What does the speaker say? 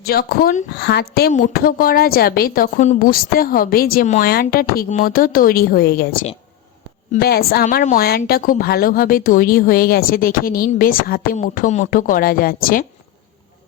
যখন হাতে মুঠো করা যাবে তখন বুঝতে হবে যে ময়ানটা ঠিকমতো তৈরি হয়ে গেছে। ব্যাস, আমার ময়ানটা খুব ভালোভাবে তৈরি হয়ে গেছে। দেখে নিন, বেশ হাতে মুঠো মুঠো করা যাচ্ছে।